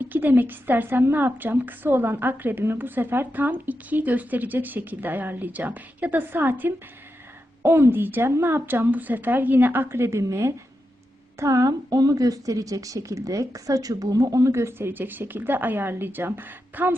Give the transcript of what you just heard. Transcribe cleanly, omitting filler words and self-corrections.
2 demek istersem ne yapacağım? Kısa olan akrebimi bu sefer tam 2'yi gösterecek şekilde ayarlayacağım. Ya da saatim 10 diyeceğim. Ne yapacağım bu sefer? Yine akrebimi tam 10'u gösterecek şekilde, kısa çubuğumu 10'u gösterecek şekilde ayarlayacağım. Tam